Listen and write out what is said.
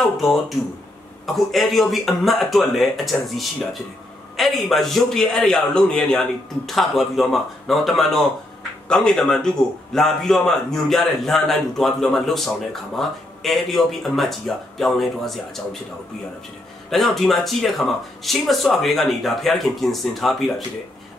ောက်တော်တူအခုအဲသီယိုးပီးအမတ်အတွက်လည်းအကြံစီရှိတာဖြစ်တယ်။အဲ့ဒီမှာရုတ်တရက်အဲ့ဒီအရာကိုလုံနေတဲ့နေရာနေသူထသွားပြီးတော့မှနော်တမန်တော်ကောင်းကင်တမန်သူ့ကိုလာပြီးတော့မှညွန်ပြတဲ့လမ်းအတိုင်းသူတွားပြီးတော့မှလှုပ်ဆောင်တဲ့အခါမှာအဲသီယိုးပီးအမတ်ကြီးကပြောင်းလဲသွားစရာအကြောင်းဖြစ်တာကိုတွေ့ရတာဖြစ်တယ်။ဒါကြောင့်ဒီမှာကြည့်တဲ့အခါမှာရှေးမဆွကလေးကနေဒါဘုရားခင်ပြင်ဆင်ထားပေးတာဖြစ်တယ်။